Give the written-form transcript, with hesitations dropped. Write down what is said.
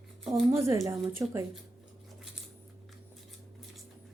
Olmaz öyle ama, çok ayıp.